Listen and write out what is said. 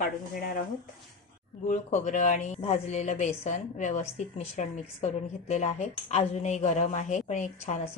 काढून घेणार आहोत. गूळ, खोबरं आणि भाजलेलं बेसन व्यवस्थित मिश्रण मिक्स करून घेतलेलं आहे. अजूनही गरम आहे, पण एक छान असा.